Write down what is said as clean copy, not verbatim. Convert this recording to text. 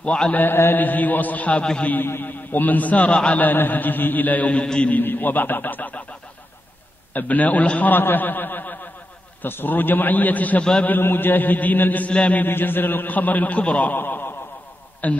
وعلى آله وأصحابه ومن سار على نهجه إلى يوم الدين، وبعد. أبناء الحركة، تسر جمعية شباب المجاهدين الإسلام بجزر القمر الكبرى أن